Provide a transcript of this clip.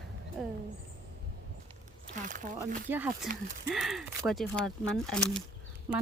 เออ ค่ะ ขออนุญาต กว่าจะฮอดมัน อัน